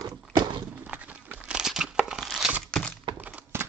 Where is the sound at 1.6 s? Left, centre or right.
Centre.